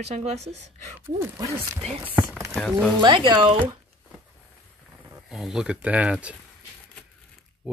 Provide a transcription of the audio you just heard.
Sunglasses. Ooh, what is this? Yeah, Lego. Oh, look at that.